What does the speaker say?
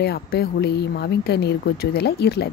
ಅಪ್ಪೆ ಹುಳಿ, ಮಾವಿನಕಾಯಿ ನೀರುಗೊಜ್ಜು ಇದೆಲ್ಲ ಇರಲೇ.